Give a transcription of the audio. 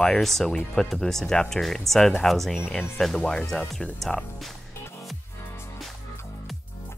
Wires, so we put the boost adapter inside of the housing and fed the wires out through the top.